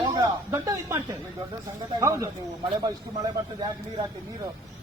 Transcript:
ದೊಡ್ಡ ಇದು ಮಾಡ್ತೇವೆ. ದೊಡ್ಡ ಸಂಕಟ. ಹೌದು. ನೀವು ಮಳೆ ಇಷ್ಟು ಮಳೆ ಬರ್ತದೆ, ಯಾಕೆ ನೀರು ಹಾಕಿ ನೀರು.